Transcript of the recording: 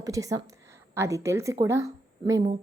తప్పు చేశాం. అది తెలిసి కూడా మేము.